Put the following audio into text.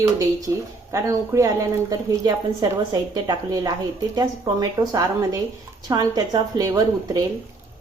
येऊ द्यायची, कारण उकळी आल्यानंतर हे जे आपण सर्व साहित्य टाकलेलं आहे ते त्या टोमॅटो सारमध्ये छान त्याचा फ्लेवर उतरेल.